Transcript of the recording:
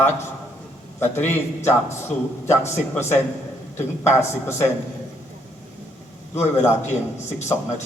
ร์จ แบตเตอรี่จาก 10%ถึง 80%ด้วยเวลาเพียง 12 นาที